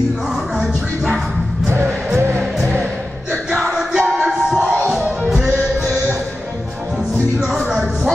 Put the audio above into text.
All right, 3 times. You gotta give me 4. Yeah, yeah. Feel all right. 4.